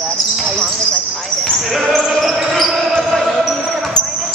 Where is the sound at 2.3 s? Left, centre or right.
Centre.